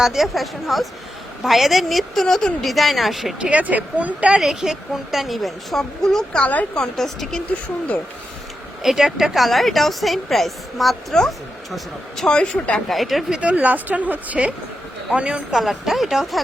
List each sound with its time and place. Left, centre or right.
0.0 s speech: centre
3.5 s speech: right
4.4 s speech: centre
6.4 s a woman's voice: left
6.7 s a woman's voice: centre
8.8 s a woman's voice: centre
12.2 s a woman's voice: centre
12.9 s speech: centre
13.3 s speech: right
15.9 s speech: centre